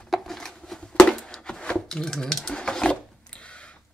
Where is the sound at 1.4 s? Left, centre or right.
Left.